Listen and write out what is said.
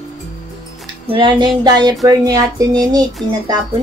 Wala na yung diaper ni Ate Nene. Tinatapon.